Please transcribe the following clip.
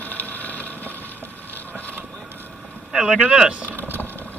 Hey, look at this.